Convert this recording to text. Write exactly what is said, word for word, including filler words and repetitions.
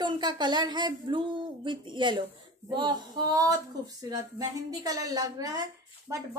Tone का colour है, blue with yellow, बहुत खूबसूरत मेहंदी कलर लग रहा है, बट।